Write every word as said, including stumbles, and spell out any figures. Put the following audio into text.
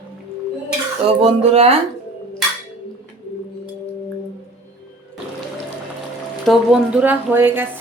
তো বন্ধুরা তো বন্ধুরা হয়ে গেছে।